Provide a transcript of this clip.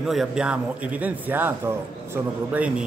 Noi abbiamo evidenziato, sono problemi.